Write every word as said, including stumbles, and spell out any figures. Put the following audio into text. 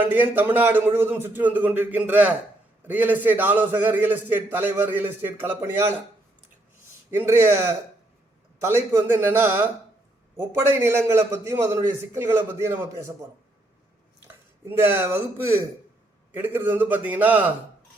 பாண்டியன், தமிழ்நாடு முழுவதும் சுற்றி வந்து கொண்டிருக்கின்ற ரியல் எஸ்டேட் ஆலோசகர், ரியல் எஸ்டேட் தலைவர், ரியல் எஸ்டேட் களப்பணியாளர். இன்றைய தலைப்பு வந்து என்னென்னா, ஒப்படை நிலங்களை பற்றியும் அதனுடைய சிக்கல்களை பற்றியும் நம்ம பேச போகிறோம். இந்த வகுப்பு எடுக்கிறது வந்து பார்த்திங்கன்னா.